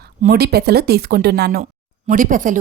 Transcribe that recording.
ముడి పెసలు తీసుకుంటున్నాను. ముడి పెసలు.